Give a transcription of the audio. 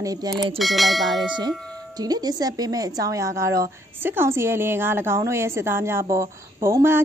နေပြန်လဲကြိုဆိုလိုက်ပါတယ်ရှင်။ဒီနေ့တင်ဆက်ပေးမယ့်အကြောင်းအရာကတော့ စစ်ကောင်စီရဲ့လေယာဉ်က ၎င်းတို့ရဲ့စစ်သားများပေါ်ဘုံမ